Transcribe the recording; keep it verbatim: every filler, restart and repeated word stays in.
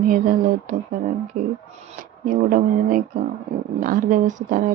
हे झालं होतं, कारण की एवढं म्हणजे नाही का अर्ध्या वस्तू.